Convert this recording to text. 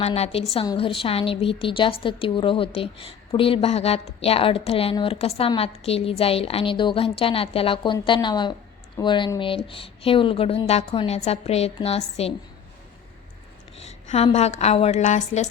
मनातील संघर्ष आणि भीती जास्त तीव्र होते. पुढील भागात या अडथळ्यांवर कसा मात केली जाईल आणि दोघांच्या नात्याला कोणता नवा वळण मिळेल, हे उलगडून दाखवण्याचा प्रयत्न असेल. हा भाग आवडला असल्यास.